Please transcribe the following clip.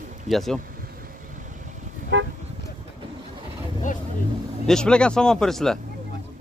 Egasi yo'q. Nechi pul ekan somon preslar?